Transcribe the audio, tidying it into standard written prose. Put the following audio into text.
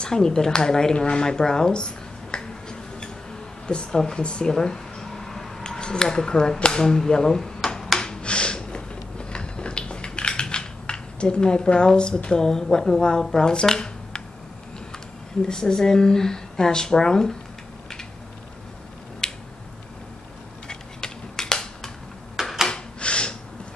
Tiny bit of highlighting around my brows. This e.l.f. concealer. This is like a corrective one, yellow. Did my brows with the Wet n Wild Browser. And this is in ash brown.